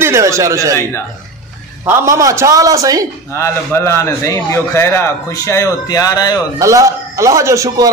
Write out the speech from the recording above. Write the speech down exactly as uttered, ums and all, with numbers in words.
देवे शेरो शायरी। हाँ मामा छा हाल आहे साईं? हाल भला ने साईं, ॿियो ख़ैर आहे, ख़ुशि आहियो, तयार आहियो? अलाह अलाह जो शुक्र।